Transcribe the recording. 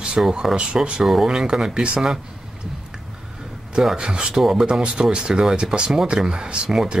Все хорошо, все ровненько написано. Так, что об этом устройстве давайте посмотрим. Смотрим.